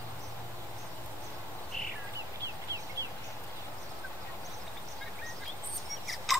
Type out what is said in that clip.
(no speech)